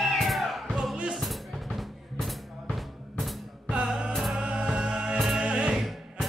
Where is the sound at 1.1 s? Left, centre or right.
Centre.